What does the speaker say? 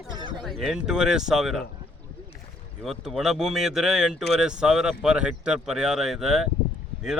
8,500. ಇವತ್ತು ಒಣಭೂಮಿ ಇದ್ದರೆ 8,500 per hectare ಪರಿಹಾರ ಇದೆ.